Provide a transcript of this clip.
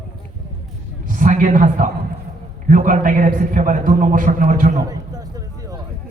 সাঙ্গেন Hasda local tiger এফসির ফেভারে 2 নম্বর shot নেওয়ার জন্য।